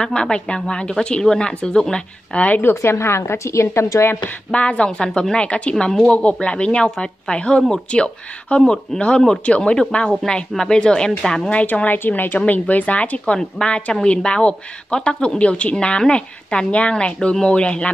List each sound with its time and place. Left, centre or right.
0.0 s a woman's voice: centre
2.7 s a woman's voice: left
4.5 s speech: left
5.9 s a woman's voice: centre
11.5 s a woman's voice: left
13.2 s speech: centre